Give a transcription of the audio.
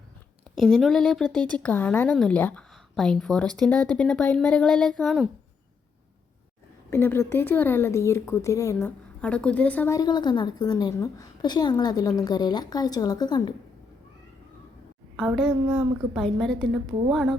ഇതിനുള്ളിൽ പ്രത്യേകിച്ച് കാണാനൊന്നുമില്ല. പൈൻ ഫോറസ്റ്റിന്റെ അകത്ത് പിന്നെ പൈൻ മരങ്ങളെല്ലാം കാണും. പിന്നെ പ്രത്യേകിച്ച് പറയാനുള്ളത് ഈ ഒരു കുതിരയായിരുന്നു. അവിടെ കുതിര സവാരികളൊക്കെ നടക്കുന്നുണ്ടായിരുന്നു. പക്ഷേ ഞങ്ങൾ അതിലൊന്നും കയറിയില്ല, കാഴ്ചകളൊക്കെ കണ്ടു. അവിടെ നിന്ന് നമുക്ക് പൈൻ മരത്തിന്റെ പൂവാണോ?